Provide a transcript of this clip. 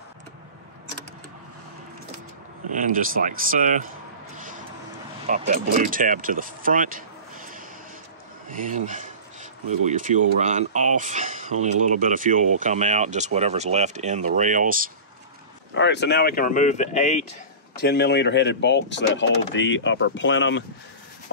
And just like so, pop that blue tab to the front and wiggle your fuel line off. Only a little bit of fuel will come out, just whatever's left in the rails. All right, so now we can remove the 8 10 millimeter headed bolts that hold the upper plenum.